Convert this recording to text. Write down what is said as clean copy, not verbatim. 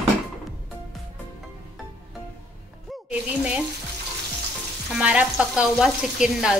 Gravy में हमारा पका हुआ चिकन डाल।